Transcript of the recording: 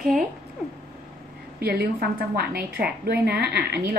เค อย่าลืมฟังจังหวะใน track ด้วยนะ อ่ะ อันนี้เรา